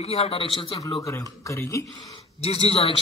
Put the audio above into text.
हर direction से flow करेगी, जिस जिस डायरेक्शन।